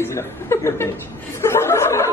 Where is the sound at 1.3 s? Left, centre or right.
Left.